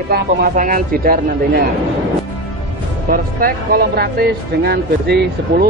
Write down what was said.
Kita pemasangan jidar nantinya. Berstek kolom praktis dengan besi 10.